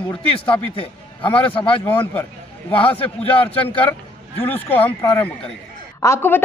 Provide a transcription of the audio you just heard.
मूर्ति स्थापित है हमारे समाज भवन पर, वहां से पूजा अर्चन कर जुलूस को हम प्रारंभ करेंगे। आपको।